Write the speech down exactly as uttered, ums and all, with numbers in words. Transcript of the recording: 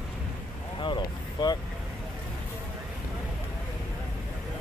How the fuck?